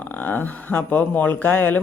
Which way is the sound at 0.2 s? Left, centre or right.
Left.